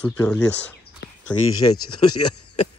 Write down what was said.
Супер лес. Приезжайте, друзья.